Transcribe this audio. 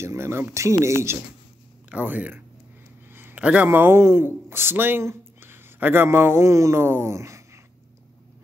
Man. I'm teenaging out here. I got my own slang. I got my own.